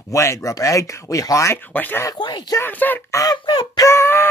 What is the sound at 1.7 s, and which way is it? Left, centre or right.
Speech, left.